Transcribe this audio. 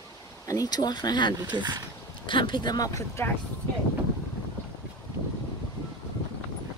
I need to wash my hand because I can't pick them up with dry skin.